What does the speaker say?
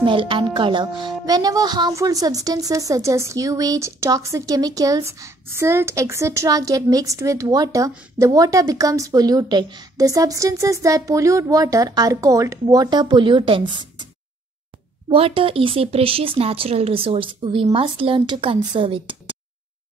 Smell and color. Whenever harmful substances such as sewage, toxic chemicals, silt, etc. get mixed with water, the water becomes polluted. The substances that pollute water are called water pollutants. Water is a precious natural resource. We must learn to conserve it.